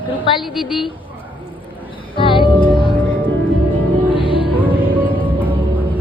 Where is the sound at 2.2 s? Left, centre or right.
Centre.